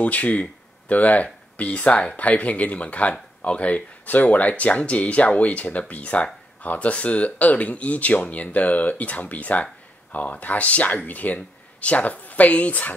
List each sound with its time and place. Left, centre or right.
0.0 s speech: left